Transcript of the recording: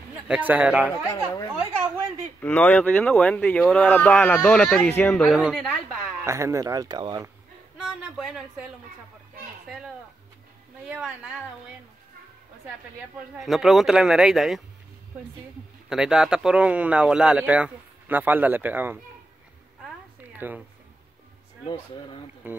Exagerado. Oiga, oiga, Wendy. No, yo no estoy diciendo Wendy, yo a las dos le estoy diciendo. Yo no. General, va. A general, cabal. No, no es bueno el celo, mucha, porque el celo no lleva a nada bueno. O sea, pelear por celo. No pregúntele a Nereida ahí. Pues sí. Nereida hasta por una volada le pega. Una falda le pegaban. Ah, sí. Sí. Celoso era antes.